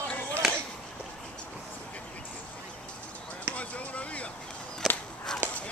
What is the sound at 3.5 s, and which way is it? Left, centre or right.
Basketball bounce, left.